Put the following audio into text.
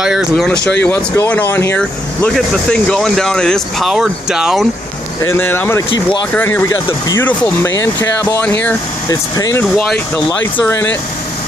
Tires. We want to show you what's going on here. Look at the thing going down. It is powered down. And then I'm going to keep walking around here. We got the beautiful man cab on here. It's painted white. The lights are in it.